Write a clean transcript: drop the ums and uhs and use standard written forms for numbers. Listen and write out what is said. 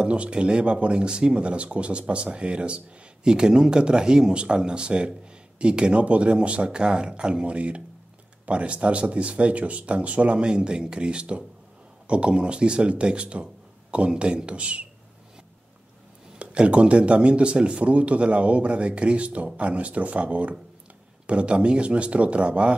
Nos eleva por encima de las cosas pasajeras y que nunca trajimos al nacer y que no podremos sacar al morir, para estar satisfechos tan solamente en Cristo, o como nos dice el texto, contentos. El contentamiento es el fruto de la obra de Cristo a nuestro favor, pero también es nuestro trabajo.